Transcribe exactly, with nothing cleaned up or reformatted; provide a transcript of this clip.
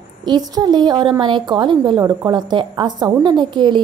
ಇಷ್ಟರಲ್ಲಿ ಅವರ ಮನೆ ಕಾಲಿಂಗ್ ಬೆಲ್ ಹೊಡ್ಕೊಳ್ಳುತ್ತೆ. ಆ ಸೌಂಡನ್ನು ಕೇಳಿ.